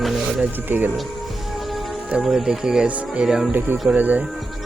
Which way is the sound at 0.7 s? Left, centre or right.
Right.